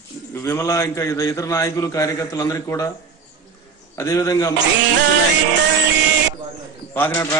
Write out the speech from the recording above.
విమల, ఇంకా ఇతర నాయకులు, కార్యకర్తలందరికీ కూడా, అదేవిధంగా పాకనాటి.